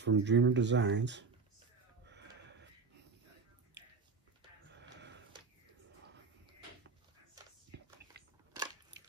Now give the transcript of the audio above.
From Dreamer Designs.